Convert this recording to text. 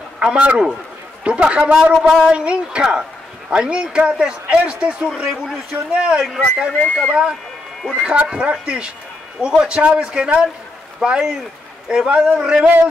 Amaru. Tupac Amaru war ein Inka. Ein Inka, das erste so Revolutionär in Lateinamerika war und hat praktisch Hugo Chavez genannt, weil er war ein Rebell.